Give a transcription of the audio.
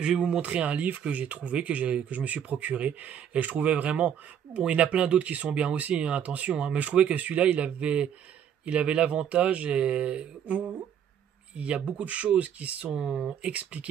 Je vais vous montrer un livre que j'ai trouvé, que je me suis procuré, et je trouvais vraiment, bon, il y en a plein d'autres qui sont bien aussi, hein, attention, hein, mais je trouvais que celui-là, il avait l'avantage où il y a beaucoup de choses qui sont expliquées.